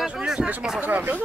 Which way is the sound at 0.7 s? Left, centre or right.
Right.